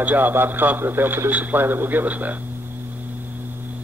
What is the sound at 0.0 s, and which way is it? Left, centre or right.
A man's voice, right.